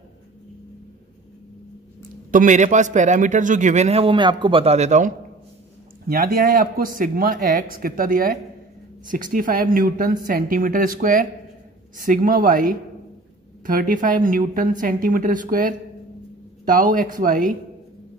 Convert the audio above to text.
तो मेरे पास पैरामीटर जो गिवन है वो मैं आपको बता देता हूं। यहां दिया है आपको सिग्मा एक्स कितना दिया है 65 newton centimetre square, sigma y 35 newton centimetre square, tau x y।